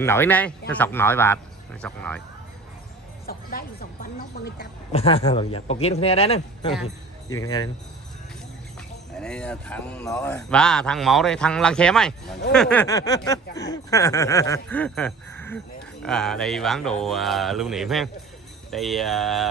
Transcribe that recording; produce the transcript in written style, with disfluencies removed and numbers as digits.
Nổi này, nó sọc nổi bạt, sọc nổi. Sọc đây, sọc quanh nó bằng cái chập. Bằng dạ, có kiếnគ្នាដែរហ្នឹង Kiếnគ្នាដែរ Này thằng nó. Và thằng màu đây, thằng lăng khém này. À, đây bán đồ lưu niệm ha. Đây.